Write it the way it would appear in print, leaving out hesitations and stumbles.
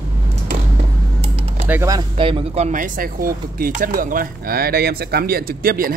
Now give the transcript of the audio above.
Đây các bác này, đây một cái con máy xay khô cực kỳ chất lượng các bác này. Đấy, đây em sẽ cắm điện trực tiếp điện.